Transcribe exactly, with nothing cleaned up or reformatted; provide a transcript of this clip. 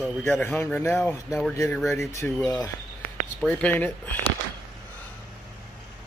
So we got it hung right now. Now we're getting ready to uh, spray paint it.